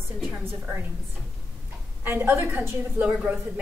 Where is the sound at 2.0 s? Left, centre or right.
Right.